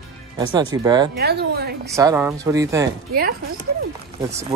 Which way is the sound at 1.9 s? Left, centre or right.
Centre.